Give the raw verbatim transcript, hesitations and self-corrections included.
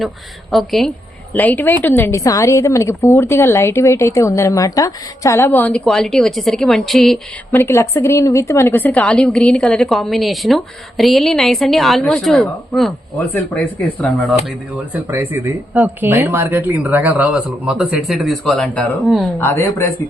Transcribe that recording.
Okay, light weight ఉందండి sorry అయితే. మనకి పూర్తిగా లైట్ వెయిట్ అయితే ఉందన్నమాట. చాలా బాగుంది. క్వాలిటీ వచ్చేసరికి మంచి మనకి Lux green with మనకి వచ్చేసరికి olive green colour combination. Really nice అండి almost. Wholesale price కి ఇస్తున్నాను మేడం. అసలు ఇది హోల్సేల్ ప్రైస్ ఇది. ఓకే బయట మార్కెట్ లో ఇన్ని రకాలు రావు అసలు. మొత్తం సెట్ సెట్ తీసుకోవాలంటారు. అదే ప్రైస్.